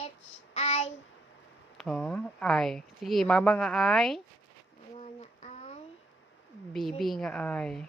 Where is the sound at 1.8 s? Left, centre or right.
Centre.